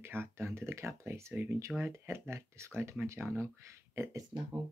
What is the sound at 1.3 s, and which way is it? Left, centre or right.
Speech, right.